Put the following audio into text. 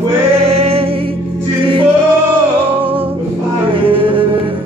Waiting for the fire.